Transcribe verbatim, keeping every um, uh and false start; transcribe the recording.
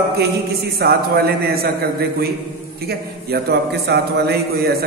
आपके ही किसी साथ वाले ने ऐसा कर दे कोई, ठीक है, या तो आपके साथ वाले ही कोई ऐसा।